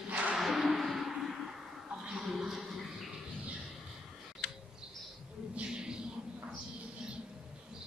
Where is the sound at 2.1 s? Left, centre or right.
Centre.